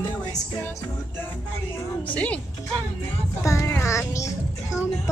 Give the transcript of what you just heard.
Sí. Para mí.